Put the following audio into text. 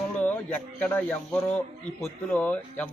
ఎక్కడ ఎవ్వరో ఈ పొత్తులో.